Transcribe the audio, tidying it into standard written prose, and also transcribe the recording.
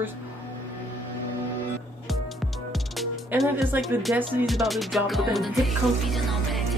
And then it's like the Destiny's about to drop, but then here comes.